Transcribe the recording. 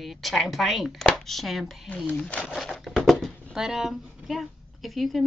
Champagne. Champagne. But yeah, if you can.